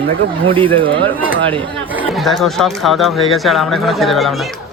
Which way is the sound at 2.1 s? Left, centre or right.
Centre.